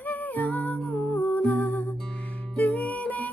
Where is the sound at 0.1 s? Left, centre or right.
Left.